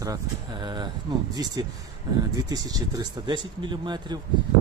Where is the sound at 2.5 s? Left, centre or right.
Centre.